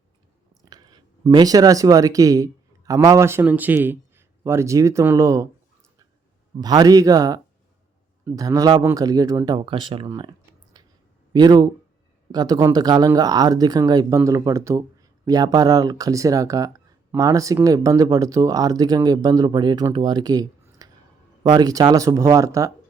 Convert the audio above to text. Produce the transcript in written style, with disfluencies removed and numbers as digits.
మేషరాశి వారికి అమావాస్య నుంచి వారి జీవితంలో భారీగా ధనలాభం కలిగేటువంటి అవకాశాలు ఉన్నాయి. వీరు గత కొంతకాలంగా ఆర్థికంగా ఇబ్బందులు పడుతూ, వ్యాపారాలు కలిసి రాక మానసికంగా ఇబ్బంది పడుతూ ఆర్థికంగా ఇబ్బందులు పడేటువంటి వారికి చాలా శుభవార్త.